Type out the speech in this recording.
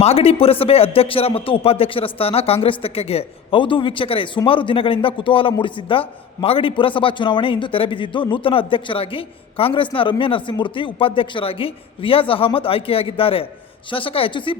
ಮಾಗಡಿ ಪುರಸಭೆ ಅಧ್ಯಕ್ಷರ ಮತ್ತು ಉಪಾಧ್ಯಕ್ಷರ ಸ್ಥಾನ ಕಾಂಗ್ರೆಸ್ ತೆಕ್ಕೆಗೆ. ಹೌದು ವೀಕ್ಷಕರೇ, ಸುಮಾರು ದಿನಗಳಿಂದ ಕುತೂಹಲ ಮೂಡಿಸಿದ್ದ ಮಾಗಡಿ ಪುರಸಭಾ ಚುನಾವಣೆ ಇಂದು ತೆರೆಬಿದ್ದಿದ್ದು, ನೂತನ ಅಧ್ಯಕ್ಷರಾಗಿ ಕಾಂಗ್ರೆಸ್ನ ರಮ್ಯಾ ನರಸಿಂಹಮೂರ್ತಿ, ಉಪಾಧ್ಯಕ್ಷರಾಗಿ ರಿಯಾಜ್ ಅಹಮದ್ ಆಯ್ಕೆಯಾಗಿದ್ದಾರೆ. ಶಾಸಕ ಎಚ್.ಸಿ.